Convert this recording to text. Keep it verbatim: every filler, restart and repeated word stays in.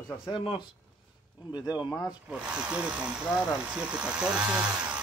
Pues hacemos un video más por si quiere comprar al siete catorce.